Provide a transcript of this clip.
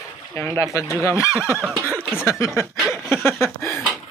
Yang dapat juga.